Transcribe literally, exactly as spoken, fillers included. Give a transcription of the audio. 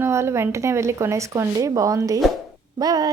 వాళ్ళు వెంటనే వెళ్ళి కొనేసుకోండి, బాగుంది. Bye bye.